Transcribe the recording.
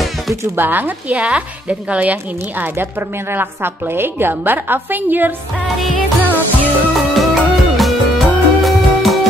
Lucu banget ya. Dan kalau yang ini ada permen Relaxa Play gambar Avengers. But it's not you.